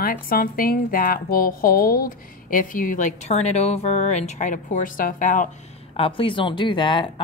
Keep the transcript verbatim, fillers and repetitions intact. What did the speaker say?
Something that will hold if you like turn it over and try to pour stuff out. Uh, please don't do that.